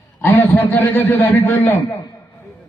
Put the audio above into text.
আমরা সরকারের কাছে দাবি করলাম।